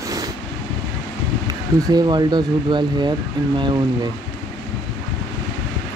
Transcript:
To save all those who dwell here in my own way.